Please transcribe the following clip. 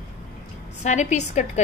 सारे piece cut कर।